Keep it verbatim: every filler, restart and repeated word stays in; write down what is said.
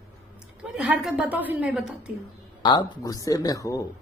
तुम्हारी हरकत बताओ, फिर मैं बताती हूँ। आप गुस्से में हो।